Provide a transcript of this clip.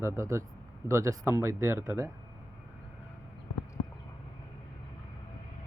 ಧ್ವಜಸ್ತಂಭ ಇದ್ದೇ ಇರ್ತದೆ.